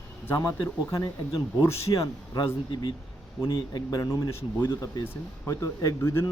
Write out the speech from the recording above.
জামাতের ওখানে একজন বর্ষিয়ান রাজনীতিবিদ, উনি একবারে নমিনেশন বৈধতা পেয়েছেন, হয়তো 1-2 দিনের।